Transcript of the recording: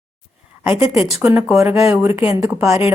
అయితే తెచ్చుకున్న కూరగాయ ఊరికే ఎందుకు పారేయడం?